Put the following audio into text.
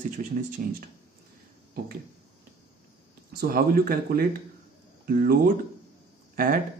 Situation is changed. Okay, so how will you calculate load at